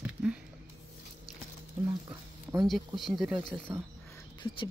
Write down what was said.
응? 이만큼 언제 꽃이 늘어져서 필지.